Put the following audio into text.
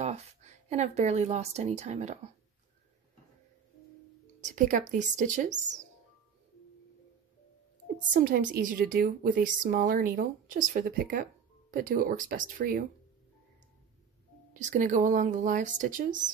Off, and I've barely lost any time at all. To pick up these stitches, it's sometimes easier to do with a smaller needle just for the pickup, but do what works best for you. Just going to go along the live stitches.